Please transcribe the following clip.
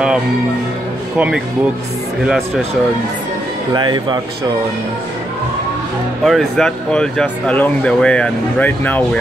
Comic books, illustrations, live action, or is that all just along the way and right now we